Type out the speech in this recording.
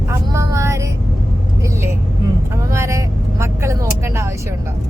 അമ്മമാര് ഇല്ലേ, അമ്മമാരെ മക്കള് നോക്കേണ്ട ആവശ്യമുണ്ടോ?